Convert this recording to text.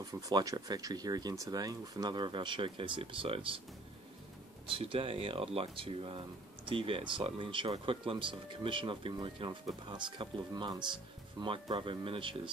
From Flytrap Factory here again today with another of our showcase episodes. Today I'd like to deviate slightly and show a quick glimpse of a commission I've been working on for the past couple of months for Mike Bravo Miniatures.